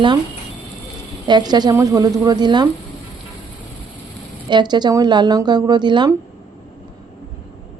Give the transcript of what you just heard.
দিলাম। 1 চা চামচ হলুদ গুঁড়ো দিলাম। 1 চা চামচ লাল লঙ্কা গুঁড়ো দিলাম।